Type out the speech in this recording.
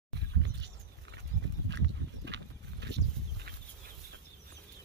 (no speech)